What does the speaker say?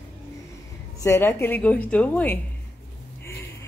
Será que ele gostou, mãe?